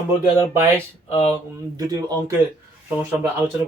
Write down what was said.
2022 দুটি অঙ্কের সমস্যা আমরা আলোচনা।